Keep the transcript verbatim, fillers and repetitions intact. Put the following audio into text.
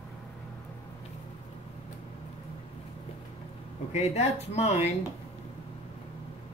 Okay, that's mine.